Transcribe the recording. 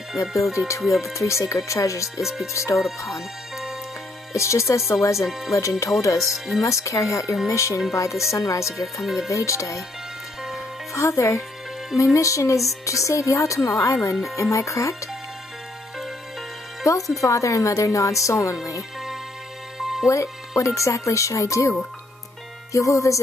The ability to wield the three sacred treasures is bestowed upon. It's just as the legend told us, you must carry out your mission by the sunrise of your coming-of-age day. Father, my mission is to save Yaotome Island, am I correct? Both father and mother nod solemnly. What exactly should I do? You will visit